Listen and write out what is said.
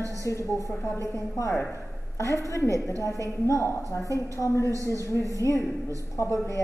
Suitable for a public inquiry? I have to admit that I think not. I think Tom Lucy's review was probably